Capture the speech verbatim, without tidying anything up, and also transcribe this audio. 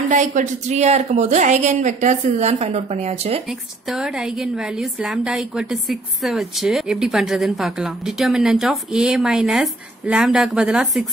Lambda equal to த்ரீயா இருக்கும்போது eigen vectors இதுதான் find out பண்ணியாச்சு. Next third eigen values lambda equal to six வச்சு எப்படி பண்றதுன்னு பார்க்கலாம். Determinant of A minus லாம்டாக்கு பதிலாக சிக்ஸ்.